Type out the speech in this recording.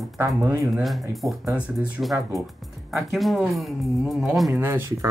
O tamanho, né, a importância desse jogador. Aqui no nome, né, Chicago.